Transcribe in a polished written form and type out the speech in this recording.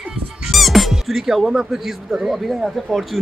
Actually क्या हुआ, मैं आपको एक चीज़ बताता हूँ। अभी ना यहाँ से फॉर्च्यूनर।